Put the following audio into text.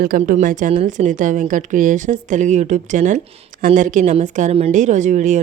Welcome to my channel Sunitha Venkat Creations Telugu YouTube channel. అందరికీ నమస్కారం అండి. ఈరోజు వీడియో.